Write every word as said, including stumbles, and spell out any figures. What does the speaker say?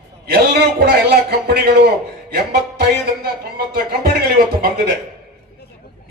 ಎಲ್ಲರೂ ಕೂಡ ಎಲ್ಲ ಕಂಪನಿಗಳು ಎಂಬತ್ತೈದರಿಂದ ತೊಂಬತ್ತು ಕಂಪನಿಗಳು ಇವತ್ತು ಬಂದಿದೆ.